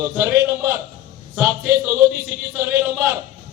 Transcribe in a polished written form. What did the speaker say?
Survey number 737 city survey number.